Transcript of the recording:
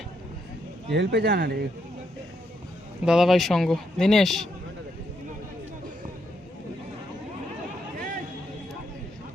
হেল্পে জানা রে। দাদাভাই সঙ্গ দীনেশ।